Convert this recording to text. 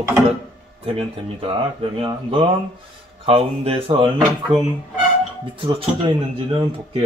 높이가 되면 됩니다. 그러면 한번 가운데서 얼만큼 밑으로 쳐져 있는지는 볼게요.